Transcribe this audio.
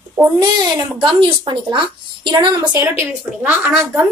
ஒன்று நம்ம come use பண்ணிக்கலாம், இல்லைன்னா நம்ம Cello tape use பண்ணிக்கலாம். ஆனால் கம்